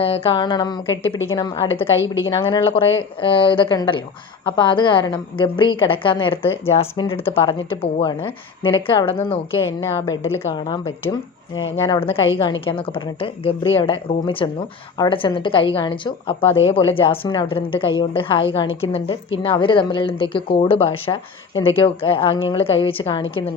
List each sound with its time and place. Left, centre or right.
0.0 s speech: left
10.3 s speech: centre